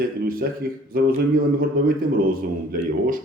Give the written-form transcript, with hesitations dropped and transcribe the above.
Із усяких зарозумілим і гордовитим розумом для його ж.